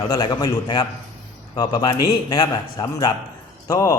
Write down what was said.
เท่าไหร่ก็ไม่หลุดนะครับ ก็ประมาณนี้นะครับสำหรับท่อ